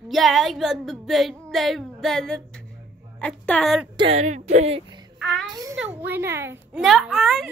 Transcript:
I'm the winner. No, I'm.